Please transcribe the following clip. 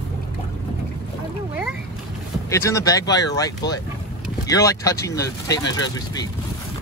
Where? It's in the bag by your right foot. You're like touching the tape measure as we speak.